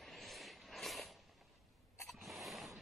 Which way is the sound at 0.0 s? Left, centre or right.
Centre.